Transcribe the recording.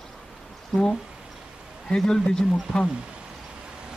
또 해결되지 못한.